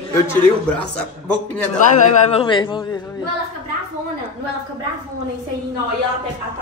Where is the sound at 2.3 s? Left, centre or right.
Centre.